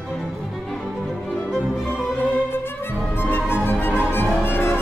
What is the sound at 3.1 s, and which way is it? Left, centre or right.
Music, left.